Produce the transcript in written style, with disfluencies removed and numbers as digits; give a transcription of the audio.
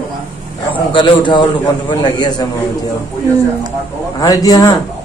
সোনকালে উঠা হ'ল, টোপনি টোপনি লাগি আছে মোৰ এতিয়া। আহা এতিয়া, হা।